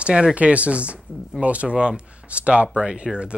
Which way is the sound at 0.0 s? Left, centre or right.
Right.